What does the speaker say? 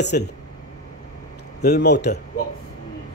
غسل للموتى. وقف.